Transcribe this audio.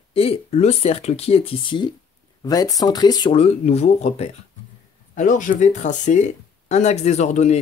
Et le cercle qui est ici va être centré sur le nouveau repère. Alors je vais tracer un axe désordonné.